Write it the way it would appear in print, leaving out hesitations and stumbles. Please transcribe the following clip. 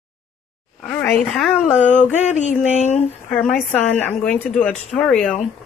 All right, hello, good evening. Per my son, I'm going to do a tutorial.